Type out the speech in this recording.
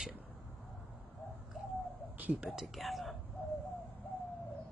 Keep it together.